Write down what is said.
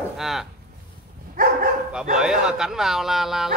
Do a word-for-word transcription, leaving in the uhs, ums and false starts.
À, quả bưởi mà cắn vào là là.